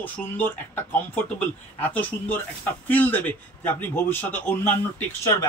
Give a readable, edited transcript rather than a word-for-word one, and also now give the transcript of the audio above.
সুন্দর একটা কমফোর্টেবল, এত সুন্দর একটা ফিল দেবে যে আপনি ভবিষ্যতে অন্যান্য টেক্সচার।